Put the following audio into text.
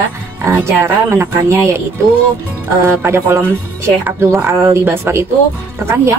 Cara menekannya yaitu pada kolom Syekh Abdullah Ali Basfar itu tekan yang